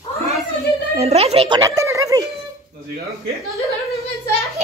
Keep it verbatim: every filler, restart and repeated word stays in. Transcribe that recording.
Ah, sí. El refri, conecten el refri. ¿Nos llegaron qué? Nos dejaron un mensaje.